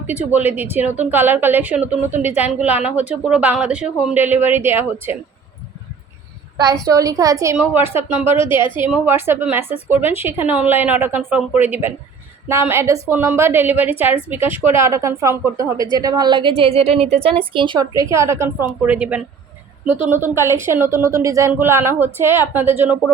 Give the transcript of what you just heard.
কিছু বলে দিচ্ছি। নতুন কালার কালেকশন, নতুন নতুন ডিজাইনগুলো আনা হচ্ছে, পুরো বাংলাদেশে হোম ডেলিভারি দেওয়া হচ্ছে। প্রাইসটাও লেখা আছে, ইমো হোয়াটসঅ্যাপ নাম্বারও দেওয়া আছে। ইমো হোয়াটসঅ্যাপে মেসেজ করবেন, সেখানে online order confirm করে দিবেন। নাম, address, phone number, delivery charge বিকাশ করে অর্ডার কনফার্ম করতে হবে। যেটা ভালো লাগে, যে যেটা নিতে চান, স্ক্রিনশট রেখে অর্ডার কনফার্ম করে দিবেন। নতুন নতুন কালেকশন, নতুন নতুন ডিজাইনগুলো আনা হচ্ছে আপনাদের জন্য পুরো।